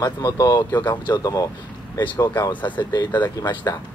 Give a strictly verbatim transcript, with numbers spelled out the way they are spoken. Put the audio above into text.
松本教会本部長とも名刺交換をさせていただきました。